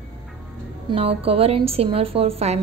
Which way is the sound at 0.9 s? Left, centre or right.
Right.